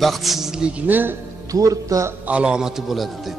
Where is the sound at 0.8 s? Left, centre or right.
Right.